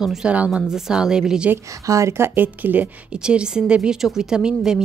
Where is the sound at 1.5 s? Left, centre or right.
Right.